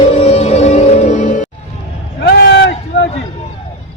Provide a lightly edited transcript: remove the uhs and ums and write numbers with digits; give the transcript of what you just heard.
Jai Shivaji.